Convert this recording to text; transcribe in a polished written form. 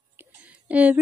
Every